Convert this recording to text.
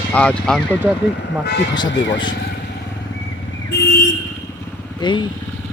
আজ আন্তর্জাতিক মাতৃভাষা দিবস। এই।